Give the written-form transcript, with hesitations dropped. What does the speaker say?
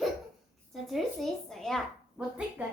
저 들 수 있어요. 못 들 거예요.